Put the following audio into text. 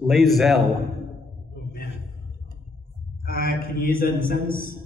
Lae'zel. Oh, man. Can you use that in a sentence?